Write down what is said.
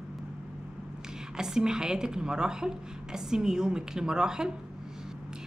قسمي حياتك لمراحل، قسمي يومك لمراحل.